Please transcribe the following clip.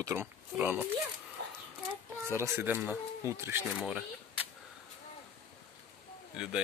Утром рано. Зараз йдемо на утрішнє море. Людей.